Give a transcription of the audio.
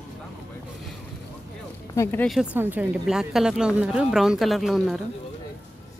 వెంకటేశ్వర స్వామి చూడండి, బ్లాక్ కలర్లో ఉన్నారు, బ్రౌన్ కలర్లో ఉన్నారు.